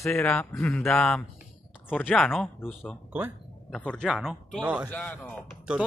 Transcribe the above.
Sera da Forgiano, giusto? Come? Da Forgiano? Torgiano.